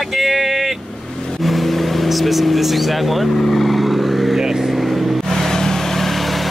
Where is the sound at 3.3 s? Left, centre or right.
Centre.